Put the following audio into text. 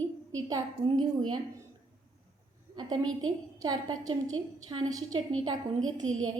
ती टाकून घेऊया. आता मी इथे 4-5 चमचे छान अशी चटणी टाकून घेतलेली आहे.